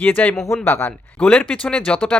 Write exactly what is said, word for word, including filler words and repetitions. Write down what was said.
এগিয়ে যায় মোহনবাগান। গোলের পিছনে যতটা।